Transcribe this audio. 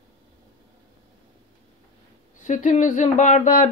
Sütümüzün bardağı.